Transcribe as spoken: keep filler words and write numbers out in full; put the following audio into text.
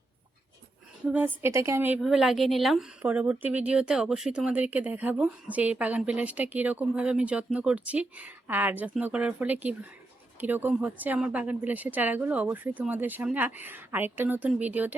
বাস, এটাকে আমি এইভাবে লাগিয়ে নিলাম। পরবর্তী ভিডিওতে অবশ্যই তোমাদেরকে দেখাবো যে এই বাগান বিলাসটা কীরকমভাবে আমি যত্ন করছি, আর যত্ন করার ফলে কী কীরকম হচ্ছে আমার বাগান বিলাসের চারাগুলো, অবশ্যই তোমাদের সামনে আরেকটা নতুন ভিডিওতে।